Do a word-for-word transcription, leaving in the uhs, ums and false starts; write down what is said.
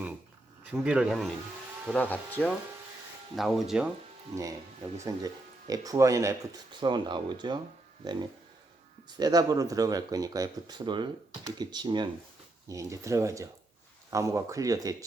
준비를 해놓은 돌아갔죠? 나오죠? 네, 여기서 이제 에프원이나 에프투 나오죠? 그 다음에 setup으로 들어갈 거니까 에프투를 이렇게 치면 예, 이제 들어가죠. 암호가 clear 됐죠.